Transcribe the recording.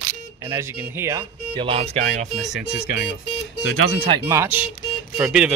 And as you can hear, the alarm's going off and the sensor's going off. So it doesn't take much for a bit of